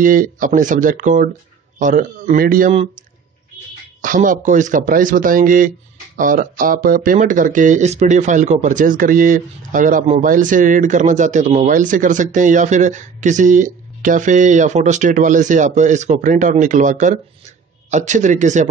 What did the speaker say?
अपने subject code और medium. हम आपको इसका प्राइस बताएंगे और आप पेमेंट करके इस PDF file को परचेज़ करिए। अगर आप मोबाइल से रीड करना चाहते हैं तो मोबाइल से कर सकते हैं, या फिर किसी कैफ़े या फ़ोटो स्टेट वाले से आप इसको प्रिंट आउट निकलवा कर अच्छे तरीके से।